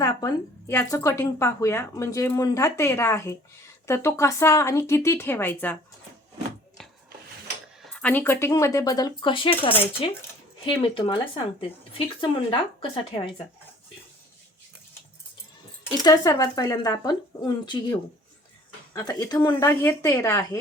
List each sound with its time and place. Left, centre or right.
0.0 s a woman's voice: centre
7.8 s a woman's voice: centre; by 13.3 s left
16.0 s a woman's voice: centre
18.9 s a woman's voice: centre